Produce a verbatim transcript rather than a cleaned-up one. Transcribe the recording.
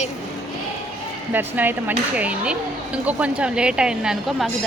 దర్శనం అయితే మంచిగా అయింది. ఇంకో కొంచెం లేట్ అయింది అనుకో మాకు.